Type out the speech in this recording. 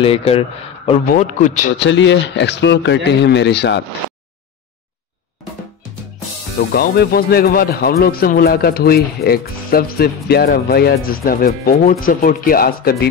लेकर और बहुत कुछ। तो चलिए एक्सप्लोर करते हैं मेरे साथ। तो गांव में पहुंचने के बाद हम लोग से मुलाकात हुई एक सबसे प्यारा भैया जिसने हमें बहुत सपोर्ट किया आज का दिन।